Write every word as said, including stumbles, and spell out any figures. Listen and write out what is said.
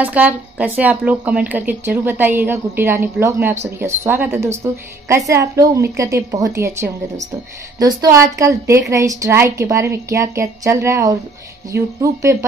नमस्कार, कैसे आप लोग कमेंट करके जरूर बताइएगा। गुड्डी रानी ब्लॉग में आप सभी का स्वागत है दोस्तों। कैसे आप लोग, उम्मीद करते हैं बहुत ही अच्छे होंगे दोस्तों। दोस्तों आजकल देख रहे हैं स्ट्राइक के बारे में क्या क्या चल रहा है और यूट्यूब पे।